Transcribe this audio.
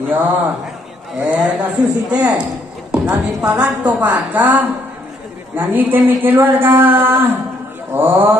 Yo, la susi te, la mipalanto baka, nani te mi keluarga. Oh,